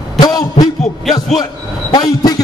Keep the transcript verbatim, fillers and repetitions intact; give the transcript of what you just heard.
Those people, guess what? Why you think